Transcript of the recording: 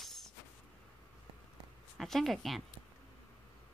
I think I can.